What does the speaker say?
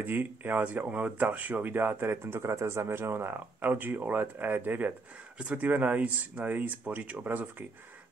Lidi, já vás vítám u mého dalšího videa, které je tentokrát zaměřeno na LG OLED E9, respektive na její spořič obrazovky.